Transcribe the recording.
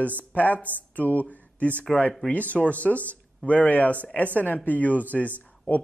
Paths to describe resources, whereas SNMP uses